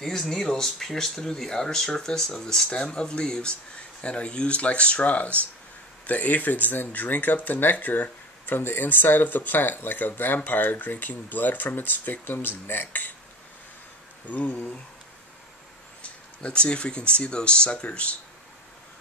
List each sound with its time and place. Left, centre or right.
0.2 s speech: centre; by 13.1 s left
14.2 s speech: left
16.0 s speech: left